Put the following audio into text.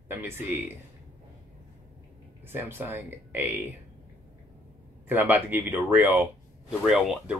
Let me see. Samsung A. Because I'm about to give you the real one, the